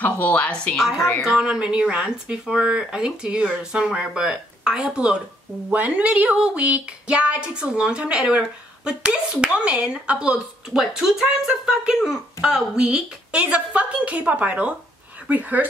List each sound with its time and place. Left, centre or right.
0.0 s speech: left
0.7 s a woman's voice: centre
1.2 s speech: centre
5.7 s speech: right
10.7 s speech: centre
12.5 s speech: right